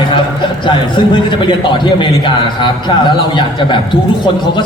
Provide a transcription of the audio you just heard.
ครับใช่ซึ่งเพื่อนก็จะไปเรียนต่อที่อเมริกาครับ ครับ แล้วเราอยากจะแบบทุกคนเขาก็